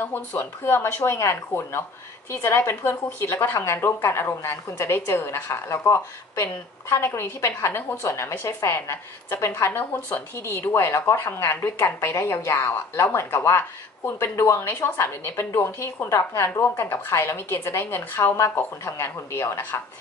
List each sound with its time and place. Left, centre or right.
0.0 s a woman's voice: left